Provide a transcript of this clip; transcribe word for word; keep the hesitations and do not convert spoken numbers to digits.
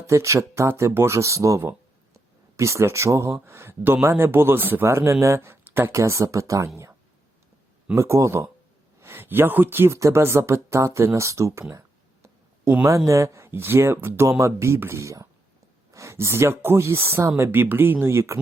Читати Боже Слово, після чого до мене було звернене таке запитання. Миколо, я хотів тебе запитати наступне. У мене є вдома Біблія. З якої саме біблійної книги